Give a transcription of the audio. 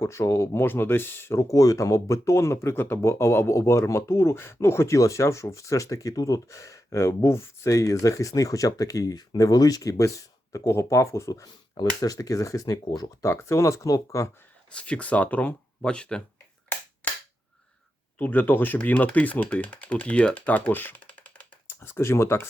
Що можна десь рукою там об бетон, наприклад, або об арматуру. Ну, хотілося б, щоб все ж таки тут от був цей захисний, хоча б такий невеличкий, без такого пафосу, але все ж таки захисний кожух. Так, це у нас кнопка з фіксатором, бачите? Тут для того, щоб її натиснути, тут є також, скажімо так,